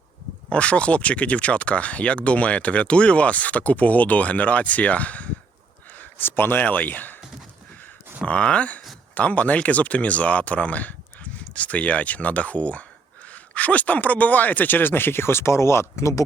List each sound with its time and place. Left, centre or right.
0.5 s speech: left
6.0 s a sound: left
6.6 s speech: left
8.2 s speech: left